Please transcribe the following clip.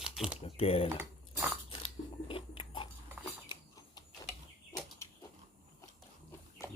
แก่เลยนะ